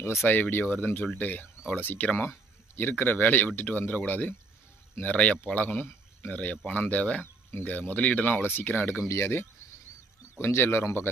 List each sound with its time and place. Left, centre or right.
0.3 s speech: left
9.0 s speech: left